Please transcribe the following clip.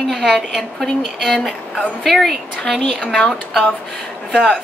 Ahead and putting in a very tiny amount of the